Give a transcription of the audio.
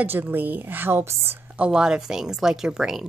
Allegedly helps a lot of things, like your brain.